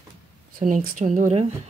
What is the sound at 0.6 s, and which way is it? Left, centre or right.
Speech, right.